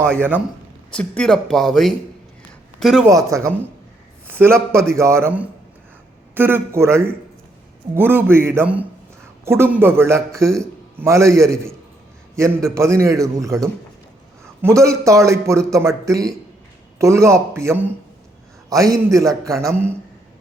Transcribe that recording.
ராமாயணம், சித்திரப்பாவை, திருவாசகம், சிலப்பதிகாரம், திருக்குறள், குருபீடம், குடும்ப விளக்கு, மலையருவி என்று 17 நூல்களும், முதல் தாளை பொறுத்தமட்டில் தொல்காப்பியம், ஐந்திலக்கணம்,